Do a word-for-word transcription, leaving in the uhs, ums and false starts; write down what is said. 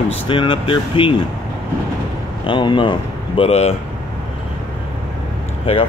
Was standing up there peeing. I don't know. But, uh, heck, I